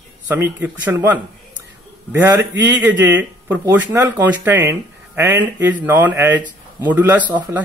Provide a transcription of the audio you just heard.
Equation 1, where E is a proportional constant and is known as modulus of